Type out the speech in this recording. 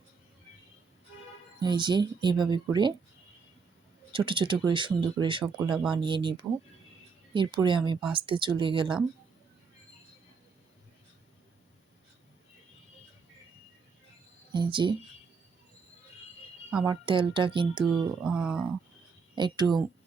এই যে এভাবে করে ছোট ছোট করে সুন্দর করে সবগুলা বানিয়ে নিব। এরপরে আমি ভাজতে চলে গেলাম। এই যে আমার তেলটা কিন্তু একটু।